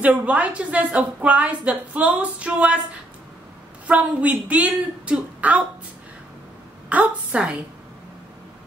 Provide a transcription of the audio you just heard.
The righteousness of Christ that flows through us from within to outside.